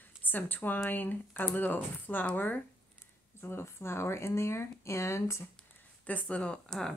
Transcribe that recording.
Some twine, a little flower. There's a little flower in there, and this little